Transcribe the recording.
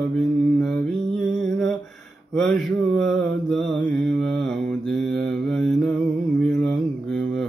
بالنبيين والشهداء وقضي بينهم بالحق.